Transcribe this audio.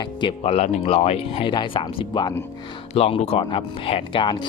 เก็บวันละ 100 ให้ได้ 30 วัน ลองดูก่อนครับ แผนการ